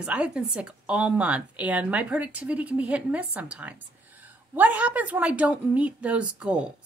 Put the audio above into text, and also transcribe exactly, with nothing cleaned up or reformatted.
I have been sick all month and my productivity can be hit and miss sometimes. What happens when I don't meet those goals?